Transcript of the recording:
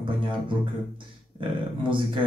Acompanhar, porque música.